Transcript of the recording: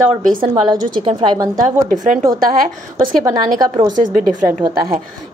और बेसन वाला जो चिकन फ्राई बनता है वो डिफरेंट होता है, उसके बनाने का प्रोसेस भी डिफरेंट होता है।